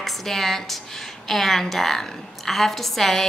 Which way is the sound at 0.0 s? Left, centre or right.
Centre.